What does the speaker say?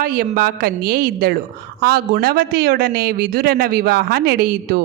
ಎಂಬ ಕನ್ಯೆ ಇದ್ದಳು. ಆ ಗುಣವತಿಯೊಡನೆ ವಿದುರನ ವಿವಾಹ ನಡೆಯಿತು.